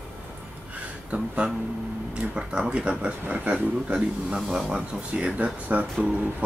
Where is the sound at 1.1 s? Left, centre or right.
Right.